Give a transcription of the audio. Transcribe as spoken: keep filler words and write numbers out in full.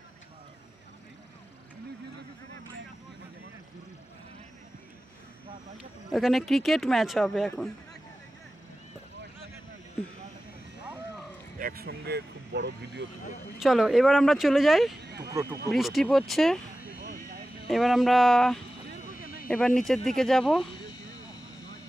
এখানে cricket match হবে এখন। একসঙ্গে খুব বড় ভিডিও তুলো। চলো এবার আমরা চলে যাই, টুকরো টুকরো বৃষ্টি পড়ছে। এবার আমরা এবার নিচের দিকে যাব।